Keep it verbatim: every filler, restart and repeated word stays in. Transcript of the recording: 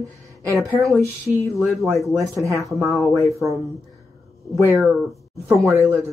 And apparently she lived like less than half a mile away from where from where they lived.